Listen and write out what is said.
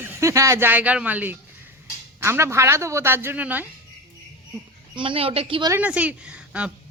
হ্যাঁ, জায়গার মালিক। আমরা ভাড়া দেবো তার জন্য নয়, মানে ওটা কি বলে না সেই।